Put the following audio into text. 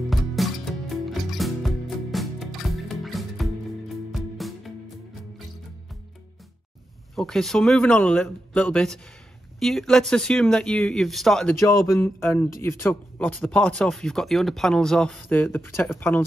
Okay, so moving on a little bit, let's assume that you've started the job and you've took lots of the parts off, you've got the under panels off, the protective panels.